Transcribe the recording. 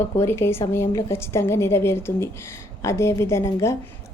కోరిక ఈ సమయంలో ఖచ్చితంగా నెరవేరుతుంది. అదే విధంగా.